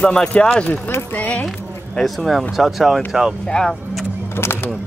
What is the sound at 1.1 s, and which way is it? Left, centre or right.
Speech, left.